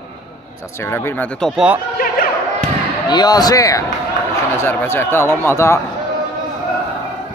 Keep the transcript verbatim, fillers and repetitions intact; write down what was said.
Çevirə bilmədi topu. Niyazi. Başına zərbə çəkdi, alınmadı.